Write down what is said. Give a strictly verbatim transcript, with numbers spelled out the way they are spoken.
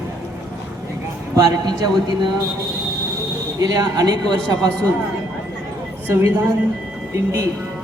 बार्टीच्या वतीनं गेल्या अनेक वर्षापासून संविधान दिंडी.